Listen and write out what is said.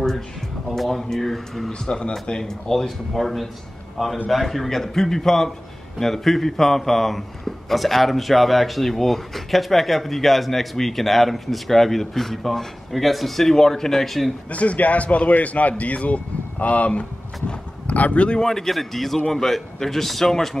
Along here, we're gonna be stuffing that thing, all these compartments. In the back here, we got the poopy pump. You know, the poopy pump, that's Adam's job actually. We'll catch back up with you guys next week and Adam can describe you the poopy pump. And we got some city water connection. This is gas, by the way, it's not diesel. I really wanted to get a diesel one, but they're just so much more.